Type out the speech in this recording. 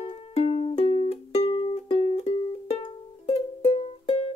(no speech)